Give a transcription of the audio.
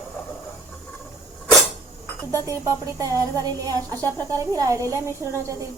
सुद्धा तिळपापडी तयार झालेली आहे. अशा प्रकारे मी राहिलेल्या मिश्रणाच्या.